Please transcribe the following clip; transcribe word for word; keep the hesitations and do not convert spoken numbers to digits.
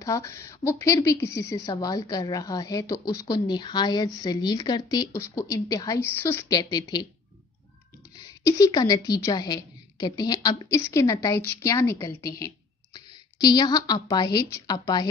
था, वो फिर भी किसी से सवाल कर रहा है तो उसको निहायत जलील करते, उसको इंतहाई सुस्त कहते थे। इसी का नतीजा है, कहते हैं अब इसके नताइज क्या निकलते हैं कि यहाँ अपाहिज अपाहिज।